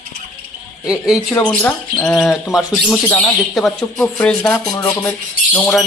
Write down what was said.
এই ছিল বন্ধুরা তোমার সূর্যমুখী দানা, দেখতে পাচ্ছ পুরো ফ্রেশ দানা, কোনো রকমের নোংরা।